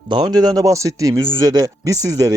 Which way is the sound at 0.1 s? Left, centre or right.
Right.